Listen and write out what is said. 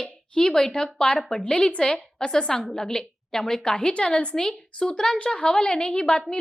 ही बैठक पार पडलेलीच आहे असं सांगू लागले. त्यामुळे काही चॅनल्सनी सूत्रांच्या हवाल्याने ही बातमी.